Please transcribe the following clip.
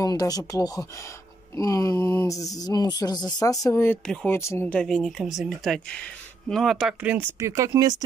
Даже плохо мусор засасывает, приходится иногда веником заметать. Ну, а так, в принципе, как место.